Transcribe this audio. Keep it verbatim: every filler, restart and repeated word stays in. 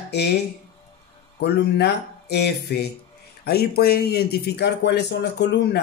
E, columna F. Ahí pueden identificar cuáles son las columnas.